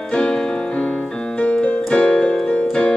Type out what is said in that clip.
(no speech)